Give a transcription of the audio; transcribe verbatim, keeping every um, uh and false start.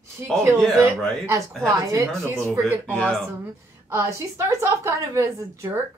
Oh, She kills it yeah, right? as I haven't seen Quiet. She's her in a little freaking bit. Yeah. awesome. Uh, she starts off kind of as a jerk,